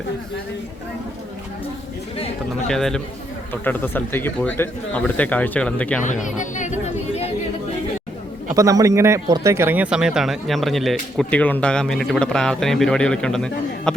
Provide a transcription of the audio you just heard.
അപ്പം നമുക്കേതായാലും തൊട്ടടുത്ത സ്ഥലത്തേക്ക് പോയിട്ട് അവിടുത്തെ കാഴ്ചകൾ എന്തൊക്കെയാണെന്ന് കാണാം. അപ്പം നമ്മളിങ്ങനെ പുറത്തേക്ക് ഇറങ്ങിയ സമയത്താണ് ഞാൻ പറഞ്ഞില്ലേ കുട്ടികളുണ്ടാകാൻ വേണ്ടിയിട്ട് ഇവിടെ പ്രാർത്ഥനയും പരിപാടികളൊക്കെ ഉണ്ടെന്ന്. അപ്പോൾ